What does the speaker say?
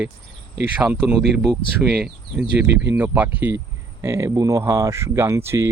এই শান্ত নদীর বুক ছুঁয়ে যে বিভিন্ন পাখি, বুনো হাঁস, গাংচিল,